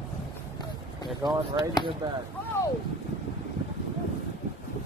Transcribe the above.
They're going right in your back. Oh!